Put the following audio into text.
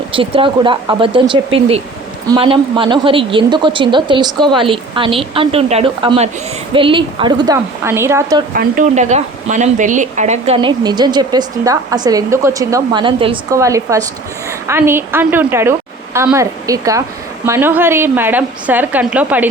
చిత్ర కూడా అబద్ధం చెప్పింది. మనం మనోహరి ఎందుకు వచ్చిందో తెలుసుకోవాలి అని అంటుంటాడు అమర్. వెళ్ళి అడుగుదాం అని రాథోడ్ అంటూ ఉండగా, మనం వెళ్ళి అడగగానే నిజం చెప్పేస్తుందా, అసలు ఎందుకు వచ్చిందో మనం తెలుసుకోవాలి ఫస్ట్ అని అంటుంటాడు అమర్. ఇక మనోహరి మేడం సార్ కంట్లో పడింది.